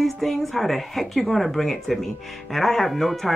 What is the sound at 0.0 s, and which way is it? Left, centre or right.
Speech, centre.